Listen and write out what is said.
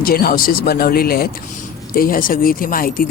Jain houses बनवलेले आहेत. ते ह्या सगळी इथे माहिती.